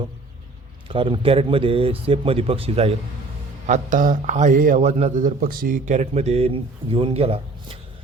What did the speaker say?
कारण कॅरेटमध्ये सेफमध्ये पक्षी जाईल. आत्ता आहे या वजनाचा जर पक्षी कॅरेटमध्ये घेऊन गेला.